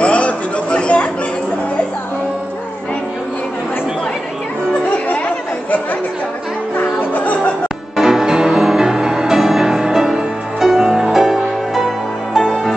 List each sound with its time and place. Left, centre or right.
0.0 s music: left
4.8 s chatter: left
6.8 s music: left
7.9 s music: centre